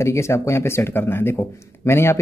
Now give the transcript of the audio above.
तरीके से आपको यहाँ पे सेट करना है। देखो मैंने यहाँ पे।